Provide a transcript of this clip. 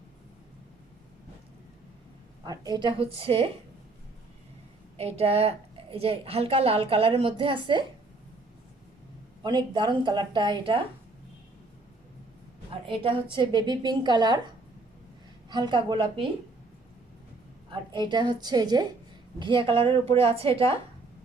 আর এটা হচ্ছে, এটা এই যে হালকা লাল কালারের মধ্যে আছে, অনেক দারুণ কালারটা এটা। আর এটা হচ্ছে baby pink colour, হালকা গোলাপি। আর এটা হচ্ছে এই যে ঘিয়া কালারের উপরে আছে এটা।